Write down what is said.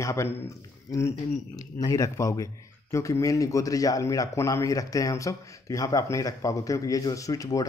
यहाँ पर नहीं रख पाओगे, क्योंकि मेनली गोदरेज या अलमीरा कोना में ही रखते हैं हम सब, तो यहाँ पे आप नहीं रख पाओगे, क्योंकि ये जो स्विच बोर्ड।